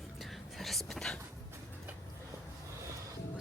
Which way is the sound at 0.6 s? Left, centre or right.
Centre.